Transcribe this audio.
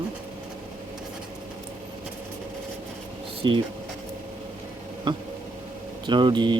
0နော်ကျွန်တော်တို့ဒီ